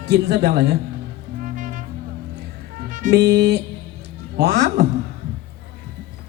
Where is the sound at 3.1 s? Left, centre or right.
Right.